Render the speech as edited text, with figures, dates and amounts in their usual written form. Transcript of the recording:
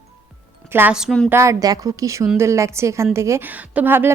ক্লাসরুমটা। আর দেখো কি সুন্দর লাগছে এখান থেকে। তো ভাবলাম।